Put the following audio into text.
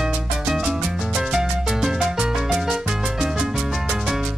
(no speech)